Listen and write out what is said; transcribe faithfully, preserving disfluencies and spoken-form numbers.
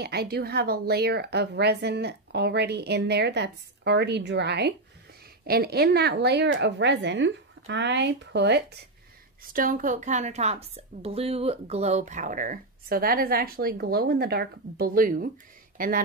I do have a layer of resin already in there that's already dry. And in that layer of resin, I put Stonecoat Countertops Blue Glow Powder. So that is actually glow-in-the-dark blue, and that